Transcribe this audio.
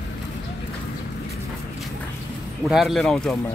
उठाएर लिएर आउँछु अब म।